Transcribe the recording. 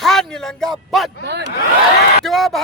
हा निलंगा बंद. तेव्हा.